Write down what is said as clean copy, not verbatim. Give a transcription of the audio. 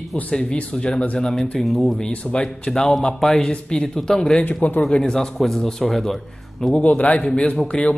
os serviços de armazenamento em nuvem. Isso vai te dar uma paz de espírito tão grande quanto organizar as coisas ao seu redor. No Google Drive mesmo eu criei